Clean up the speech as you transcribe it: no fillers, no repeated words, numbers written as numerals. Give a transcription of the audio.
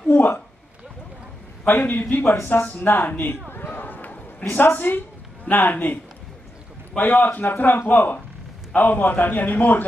Ua. Kwa hiyo nilipigwa risasi 8. Risasi 8. Kwa hiyo akina Trump hawa mwatania ni moja.